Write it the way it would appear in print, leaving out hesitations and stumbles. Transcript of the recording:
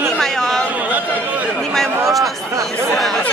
Nimajo možnosti za.